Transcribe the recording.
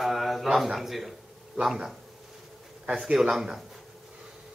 Lambda. Larger than zero. Lambda. At scale lambda.